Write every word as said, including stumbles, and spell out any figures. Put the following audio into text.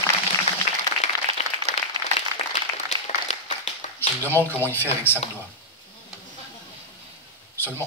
Je me demande comment il fait avec cinq doigts. Seulement.